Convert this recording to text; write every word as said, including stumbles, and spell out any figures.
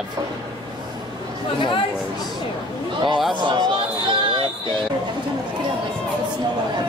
Come on, boys. Oh, that's offside. Okay. Every time I look at it, I'm like, the snow.